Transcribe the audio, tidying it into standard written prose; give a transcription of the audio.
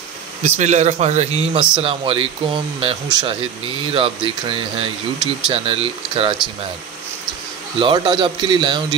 बिस्मिल्लाहिर्रहमानिर्रहीम, अस्सलाम वालेकुम। मैं हूं शाहिद मीर, आप देख रहे हैं YouTube channel Karachi man. Lot आज आपके लिए लाया हूं जी।